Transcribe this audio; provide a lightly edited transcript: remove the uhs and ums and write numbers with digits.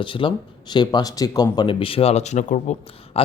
ছিলাম সেই পাঁচটি কোম্পানির বিষয়ে আলোচনা করব।